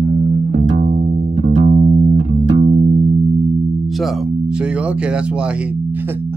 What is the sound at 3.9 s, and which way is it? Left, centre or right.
Music, centre.